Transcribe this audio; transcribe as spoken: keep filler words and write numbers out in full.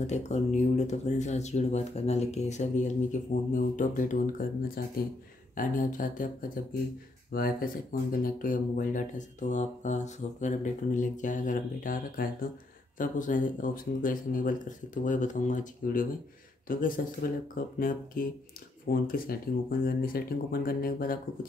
एक और new video. तो फ्रेंड्स आज की वीडियो बात करना लेके कैसे रियलमी के फ़ोन में auto update on करना चाहते हैं, यानी आप चाहते हैं आपका जब भी वाईफाई से फ़ोन कनेक्ट हो या मोबाइल डाटा से तो आपका सॉफ्टवेयर अपडेट होने लग जाए। अगर अपडेट आ रखा है तो, तो आप उस ऑप्शन को कैसे इनेबल कर सकते हो वही बताऊंगा आज की वीडियो में। तो क्या सबसे पहले आपको अपने आपकी फ़ोन की सेटिंग ओपन करनी। सेटिंग ओपन करने के बाद आपको कुछ।